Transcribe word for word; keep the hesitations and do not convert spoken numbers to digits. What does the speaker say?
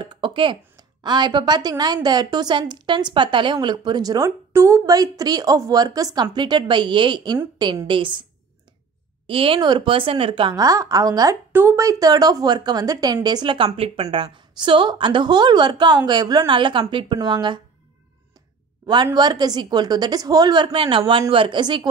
Okay, இப்போ பார்த்தீங்கன்னா இந்த டூ சென்டென்ஸ் பார்த்தாலே உங்களுக்கு புரிஞ்சிடும். Two by three of work is completed by A in ten days. ஏன்னு ஒரு பர்சன் இருக்காங்க, அவங்க two by third of ஒர்க்கை வந்து டென் டேஸில் கம்ப்ளீட் பண்ணுறாங்க. ஸோ அந்த ஹோல் ஒர்க்கை அவங்க எவ்வளோ நாளில் கம்ப்ளீட் பண்ணுவாங்க? One work is equal to, that is whole ஒர்க்னா என்ன? One work is equal.